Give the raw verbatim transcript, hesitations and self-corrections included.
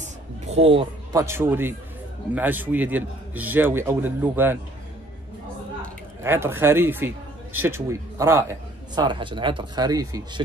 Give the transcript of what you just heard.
بخور باتشولي مع شوية ديال الجاوي أو اللبان. عطر خريفي شتوي رائع صراحة، عطر خريفي شتوي.